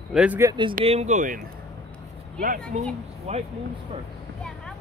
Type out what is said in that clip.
Let's get this game going. Black moves, white moves first.